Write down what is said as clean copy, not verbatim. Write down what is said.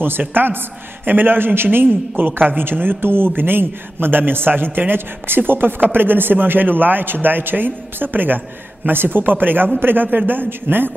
Consertados, é melhor a gente nem colocar vídeo no YouTube, nem mandar mensagem na internet, porque se for para ficar pregando esse evangelho light, diet aí, não precisa pregar. Mas se for para pregar, vamos pregar a verdade, né?